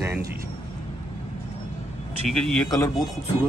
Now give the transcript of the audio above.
जी। ठीक है जी, ये कलर बहुत खूबसूरत।